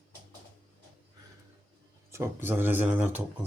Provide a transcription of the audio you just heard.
Çok güzel rezeneler topladık.